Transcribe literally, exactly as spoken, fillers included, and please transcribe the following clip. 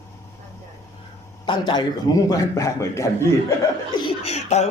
ตั้งใจกับมุ่งมั่นแปลเหมือนกันพี่ แต่